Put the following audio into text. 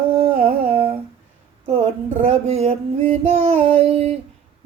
กฎระเบียบวินัย